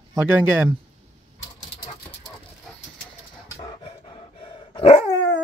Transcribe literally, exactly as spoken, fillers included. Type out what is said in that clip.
I'll go and get him.